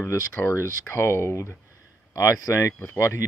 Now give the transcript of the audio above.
This car is called. I think with what he